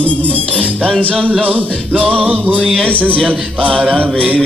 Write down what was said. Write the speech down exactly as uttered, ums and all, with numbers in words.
Tan solo lo muy esencial para vivir.